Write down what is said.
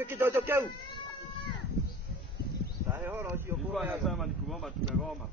Kĩjonjo kĩu. Tahe ũhoro ũcio. Nilikuwa nasema ni kugoma tumegoma.